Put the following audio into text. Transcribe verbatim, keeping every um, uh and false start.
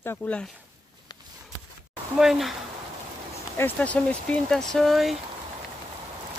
Espectacular. Bueno, estas son mis pintas hoy.